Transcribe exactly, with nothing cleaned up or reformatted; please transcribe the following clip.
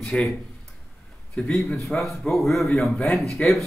Til, til Bibelens første bog hører vi om vand i skabelsen.